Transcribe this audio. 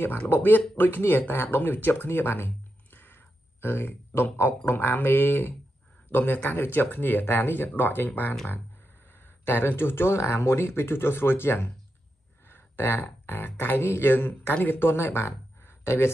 បាទរបបវាដូចគ្នាតែដុំនេះវាជាប់គ្នាបាទនេះអើយដុំអុកដុំអាមេដុំនេះកាសនេះវាជាប់គ្នាតែនេះយើងដកចេញបានបាទតែរឿងជួសជុលអាមួយនេះវាជួសជុលស្រួលជាងតែអាកៃនេះយើងកៃនេះវាទន់ហើយបាទតែវា។